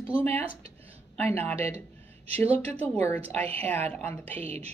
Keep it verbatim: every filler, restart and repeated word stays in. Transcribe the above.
Bloom asked. I nodded. She looked at the words I had on the page.